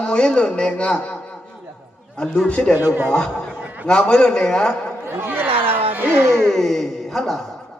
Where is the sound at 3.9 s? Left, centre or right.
Centre.